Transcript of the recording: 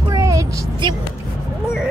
Bridge.